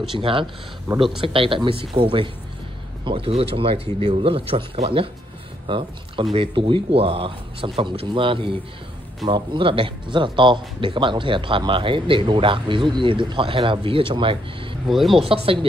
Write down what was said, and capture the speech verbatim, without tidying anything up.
Chính hãng, nó được xách tay tại Mexico về. Mọi thứ ở trong này thì đều rất là chuẩn các bạn nhé. Đó. Còn về túi của sản phẩm của chúng ta thì nó cũng rất là đẹp, rất là to để các bạn có thể là thoải mái để đồ đạc, ví dụ như điện thoại hay là ví ở trong này. Với màu sắc xanh biển.